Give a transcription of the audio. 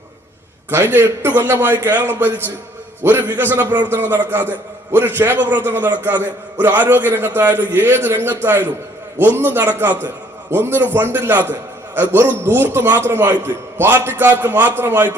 കഴിഞ്ഞ 8 കൊല്ലമായി കേരളം ഭരിച്ച് ഒരു വികസന പ്രവർത്തനങ്ങൾ നടക്കാതെ, ഒരു ക്ഷേമ പ്രവർത്തനങ്ങൾ നടക്കാതെ, ഒരു ആരോഗ്യ രംഗത്തായാലും ഏത് രംഗത്തായാലും ഒന്നും നടക്കാത്ത, ഒന്നിനും ഫണ്ടില്ലാത്ത, വെറും ധൂർത്ത് മാത്രമായിട്ട്, പാർട്ടിക്കാർക്ക് മാത്രമായിട്ട്.